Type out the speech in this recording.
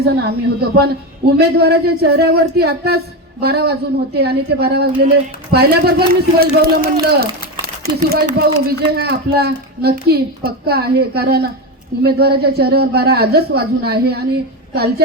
जण आम्ही होतो, पण उमेदवाराच्या चेहऱ्यावरती आताच 12 वाजून होते आणि ते 12 वाजलेले पाहिल्याबरोबर मी सुभाष भाऊला म्हणलं की सुभाष भाऊ, विजय हा आपला नक्की पक्का आहे, कारण उमेदवाराच्या चेहऱ्यावर 12 आजच वाजून आहे आणि कालच्या.